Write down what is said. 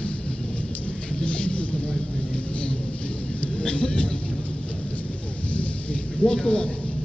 Косова.